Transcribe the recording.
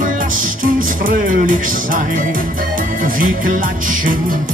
Lasst uns fröhlich sein, wir klatschen.